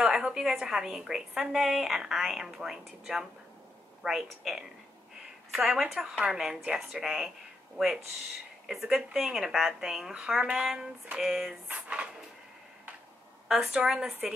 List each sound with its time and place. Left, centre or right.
0.0 s a woman's voice: centre
11.6 s speech: right
13.5 s a woman's voice: centre
13.7 s speech: centre